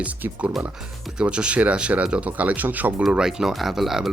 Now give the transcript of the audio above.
Skip করবে না। দেখতে পাচ্ছ সেরা সেরা যত কালেকশন সবগুলো right now available.